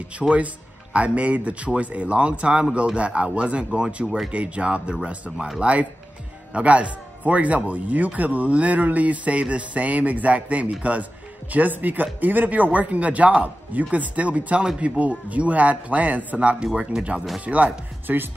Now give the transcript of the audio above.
Choice. I made the choice a long time ago that I wasn't going to work a job the rest of my life. Now, guys, for example, you could literally say the same exact thing because even if you're working a job, you could still be telling people you had plans to not be working a job the rest of your life. So you're